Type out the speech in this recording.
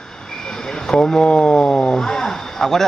¿Cómo? Acuérdate.